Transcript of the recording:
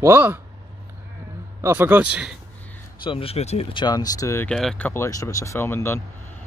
What? Oh, for God's sake. So I'm just going to take the chance to get a couple extra bits of filming done.